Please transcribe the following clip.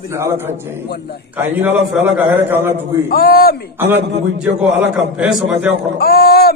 Ni Ala ka jɛ ye. K'a ɲini Ala fɛ, Ala ka hɛrɛ k'an ka dugu ye. An ka dugu jɛko, Ala ka bɛn sabati a kɔnɔ.